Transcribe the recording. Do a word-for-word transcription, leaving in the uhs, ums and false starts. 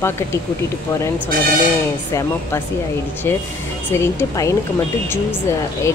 கட்டி கூட்டிகிட்டு போகிறேன்னு சொன்னதுமே செம பசி ஆயிடுச்சு. சரின்ட்டு பையனுக்கு மட்டும் ஜூஸ்.